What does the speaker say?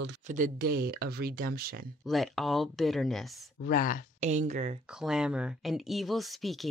for the day of redemption. Let all bitterness, wrath, anger, clamor, and evil speaking.